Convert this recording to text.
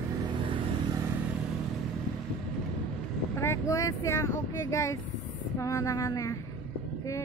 Trek gue yang oke guys pemandangannya. Oke.